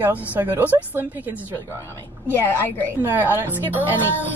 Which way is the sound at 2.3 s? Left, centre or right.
Left.